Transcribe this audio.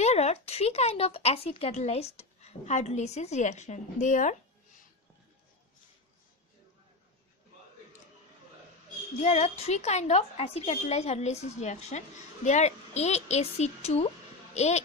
There are three kinds of acid catalyzed hydrolysis reaction. There are three kinds of acid catalyzed hydrolysis reaction. They are AAC2,